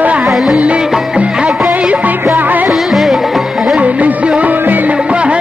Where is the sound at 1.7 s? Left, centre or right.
Right.